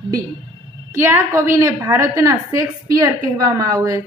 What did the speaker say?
D. કયા કવિને ભારતના Shakespeare કહેવામાં આવે?